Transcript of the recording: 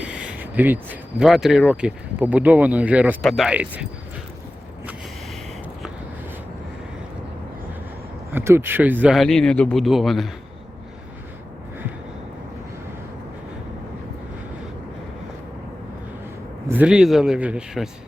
Дивіться, 2-3 роки побудовано і вже розпадається. А тут щось взагалі недобудоване. Зрізали вже щось.